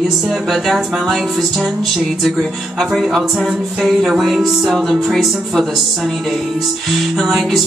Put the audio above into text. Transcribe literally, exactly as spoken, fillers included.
You said, but that's my life is ten shades of gray. I pray all ten fade away, seldom praise him for the sunny days. And like his